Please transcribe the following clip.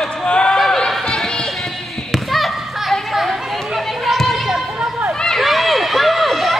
Play in, play in.